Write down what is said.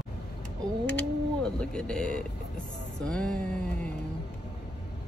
Oh, look at that sun.